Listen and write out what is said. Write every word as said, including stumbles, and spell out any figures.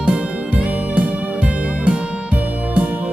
(no speech)